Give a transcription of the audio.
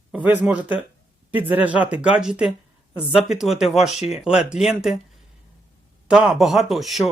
Ви зможете підзаряджати гаджети, запитувати ваші LED-ленти та багато що.